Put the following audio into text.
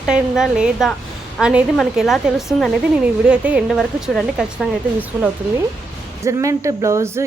అయిందా లేదా అనేది మనకి ఎలా తెలుస్తుంది అనేది నేను ఈ వీడియో అయితే ఎండ్ వరకు చూడండి, ఖచ్చితంగా అయితే యూస్ఫుల్ అవుతుంది. Measurement blouse.